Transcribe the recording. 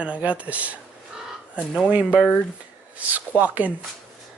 And I got this annoying bird squawking.